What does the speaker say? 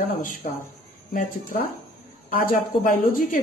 नमस्कार, मैं चित्रा आज आपको बायोलॉजी के।